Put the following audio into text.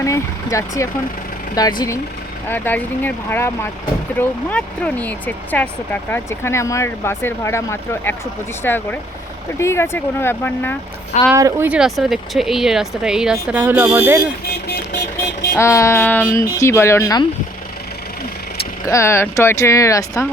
এখানে যাচ্ছি এখন দার্জিলিং। দার্জিলিংয়ের ভাড়া মাত্র মাত্র নিয়েছে 400 টাকা, যেখানে আমার বাসের ভাড়া মাত্র 125 টাকা করে। তো ঠিক আছে, কোনো ব্যাপার না। আর ওই যে রাস্তাটা দেখছো, এই যে রাস্তাটা, এই রাস্তাটা হলো আমাদের কি বলে ওর নাম, টয় ট্রেনের রাস্তা।